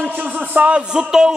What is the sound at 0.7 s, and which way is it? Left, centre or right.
Music, right.